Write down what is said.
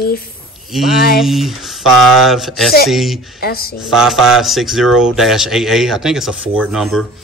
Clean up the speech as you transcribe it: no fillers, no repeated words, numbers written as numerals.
E5SC 5560-AA. I think it's a Ford number.